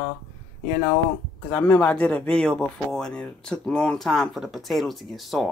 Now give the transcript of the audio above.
You know, because I remember I did a video before and it took a long time for the potatoes to get soft.